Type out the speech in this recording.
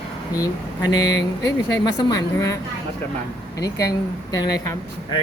มีพะแนง เอ้ยไม่ใช่มัสมั่นใช่ไหมฮะ มัสมั่น อันนี้แกงอะไรครับ